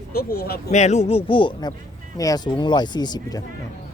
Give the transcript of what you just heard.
ตัวผู้ครับ แม่ลูกลูกผู้นะครับแม่สูง140เดียว